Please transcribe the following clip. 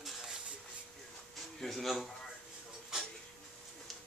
Here's another one.